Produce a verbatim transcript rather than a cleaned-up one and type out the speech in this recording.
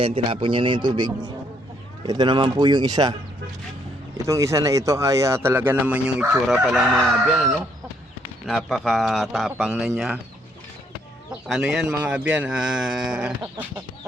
Ayan, tinapon niya na yung tubig. Ito naman po yung isa. Itong isa na ito ay ah, talaga naman yung itsura pa lang, mga abyan, ano? Napakatapang na niya. Ano yan, mga abyan? Ah,